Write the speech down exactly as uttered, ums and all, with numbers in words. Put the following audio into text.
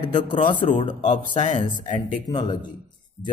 The crossroad of science and technology.